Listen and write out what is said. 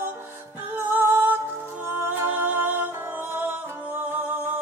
Πλωτό.